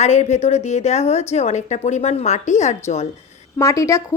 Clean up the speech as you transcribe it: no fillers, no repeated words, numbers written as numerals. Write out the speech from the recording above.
আর এর ভেতরে দিয়ে দেওয়া হয়েছে অনেকটা পরিমাণ মাটি আর জল। মাটিটা খুব